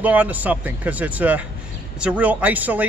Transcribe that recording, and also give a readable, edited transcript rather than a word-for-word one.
On to something, because it's a real isolated.